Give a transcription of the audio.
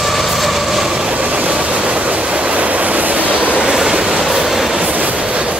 (no speech)